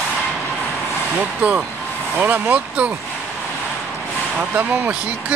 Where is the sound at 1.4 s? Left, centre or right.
Right.